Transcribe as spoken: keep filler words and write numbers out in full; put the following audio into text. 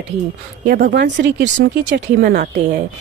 यह भगवान श्री कृष्ण की छठी मनाते हैं।